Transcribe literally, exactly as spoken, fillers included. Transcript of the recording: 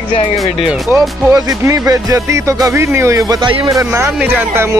जाएंगे वीडियो। ओ फोस, इतनी बेइज्जती तो कभी नहीं हुई। बताइए, मेरा नाम नहीं जानता।